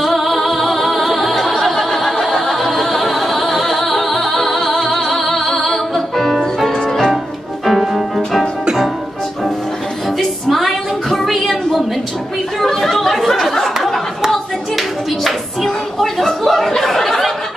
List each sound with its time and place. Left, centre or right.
0.0 s singing: centre
4.7 s music: centre
6.7 s music: left
7.6 s music: centre
10.1 s a sound: centre
12.5 s chatter: centre
14.3 s clapping: centre
16.4 s a sound: centre